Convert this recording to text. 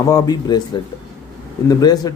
Nawabi bracelet. இந்த bracelet.